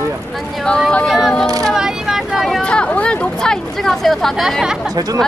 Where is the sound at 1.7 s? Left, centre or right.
Centre.